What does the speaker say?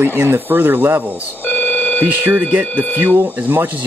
In the further levels. Be sure to get the fuel as much as you